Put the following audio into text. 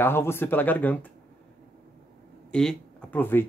Agarro você pela garganta e aproveito.